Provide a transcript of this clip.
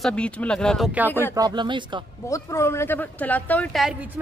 सा बीच में लग रहा है, तो क्या कोई प्रॉब्लम है इसका? बहुत प्रॉब्लम है, जब चलाता हूँ टायर बीच में।